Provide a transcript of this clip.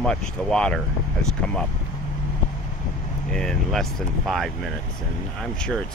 Much the water has come up in less than 5 minutes, and I'm sure it's